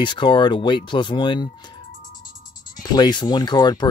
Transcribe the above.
Card, weight +1. Place one card per